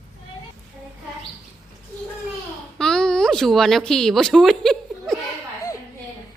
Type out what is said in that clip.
อ้าว ชัวร์แนวขี้บ่ช่วย